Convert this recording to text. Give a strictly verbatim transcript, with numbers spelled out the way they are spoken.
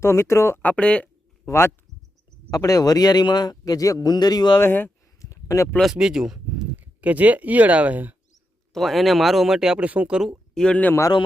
તો મિત્રો, આપણે વાત આપણે વરિયાળીમાં કે જે ગુંદરિયું આવે છે અને પ્લસ બીજું કે જે ઈયળ આવે છે, તો એને મારવા માટે આપણે શું કરવું? ઈયળને મારવા.